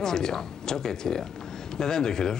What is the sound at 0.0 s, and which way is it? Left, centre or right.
Speech, centre.